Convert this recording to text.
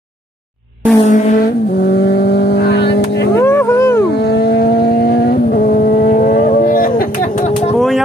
Punya.